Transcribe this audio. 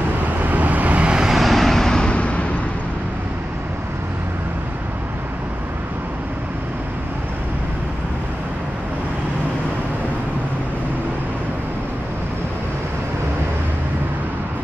(no speech)